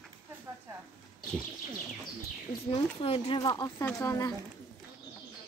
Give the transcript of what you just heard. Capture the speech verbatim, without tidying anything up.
Znów drzewa osadzone.